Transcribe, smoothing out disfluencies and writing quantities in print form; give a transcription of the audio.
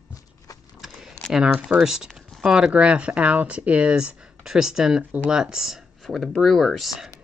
And our first autograph out is Tristan Lutz for the Brewers.